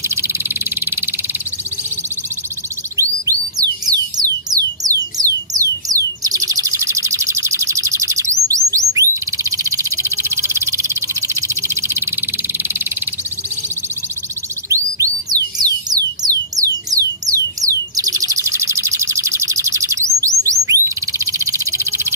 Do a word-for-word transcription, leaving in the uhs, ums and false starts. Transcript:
(no speech)